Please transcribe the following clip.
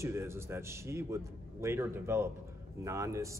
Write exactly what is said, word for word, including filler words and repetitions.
Issue is, is that she would later develop nonness.